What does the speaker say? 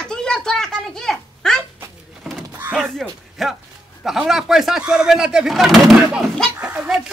तू यार तोरा कने की हां सर यौ त हमरा पैसा चोरबै ला देबही तब।